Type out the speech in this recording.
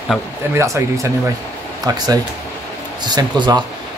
Now, anyway, that's how you do it anyway. Like I say, it's as simple as that.